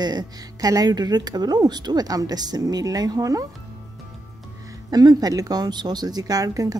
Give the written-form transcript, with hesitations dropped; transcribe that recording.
ከላዩ ድርቅ ብሎ ውስጡ በጣም ደስ የሚል ነው የሆነው። የምንፈልገውን ሶስ እዚህ ጋር አድርገን።